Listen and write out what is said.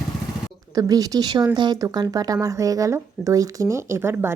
তো বৃষ্টির সন্ধ্যায় দোকানপাট আমার হয়ে গেল, দই কিনে এবার বাড়ি।